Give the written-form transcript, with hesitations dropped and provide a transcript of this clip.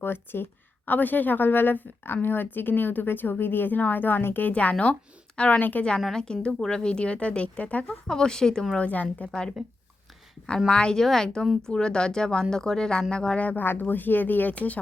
করছি। অবশ্যই সকালবেলা আমি হচ্ছে কি ইউটিউবে ছবি দিয়েছিলাম, হয়তো অনেকেই জানো আর অনেকে জানো না, কিন্তু পুরো ভিডিওটা দেখতে থাকো, অবশ্যই তোমরাও জানতে পারবে। আর মা এই যে একদম পুরো দরজা বন্ধ করে রান্নাঘরে ভাত বসিয়ে দিয়েছে।